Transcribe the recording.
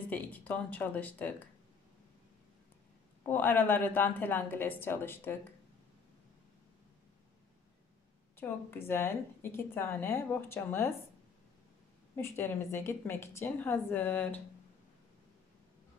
De iki ton çalıştık. Bu araları dantel angles çalıştık. Çok güzel iki tane bohçamız müşterimize gitmek için hazır.